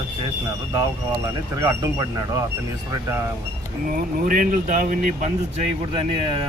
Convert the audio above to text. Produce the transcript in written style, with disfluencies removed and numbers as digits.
చేసినారు దావు కావాలని తిరిగి అడ్డం పడినాడు అతను ఈశ్వరెడ్డి. నూరేండ్ల దావిని బంద్ చేయకూడదని.